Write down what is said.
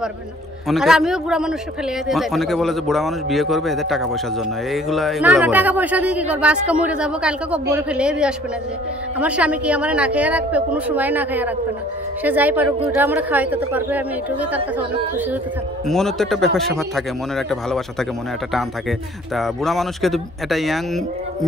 পারবে না। আর আমিও বুড়া মানুষকে ফেলে দিয়ে যাইতে অনেকে বলে যে বুড়া মানুষ বিয়ে করবে এদের টাকা পয়সার জন্য, এইগুলা না না, টাকা পয়সা দিয়ে কি করবো? আজকে মরে যাবো, কালকে কবরে ফেলে দিয়ে আসবে না। যে আমার স্বামী কি আমার না খেয়ে রাখবে? কোনো সময় না খেয়ে রাখবে না। সে যাই পারুক, দুটো আমরা খাওয়াইতে তো পারবে। আমি এইটুকুই তার কাছে অনেক খুশি হতে থাকবো। মনের তো একটা ব্যাপার স্যাপার থাকে, মনের একটা ভালোবাসা থাকে, মনের একটা টান থাকে। তা বুড়া মানুষকে তো একটা ইয়াং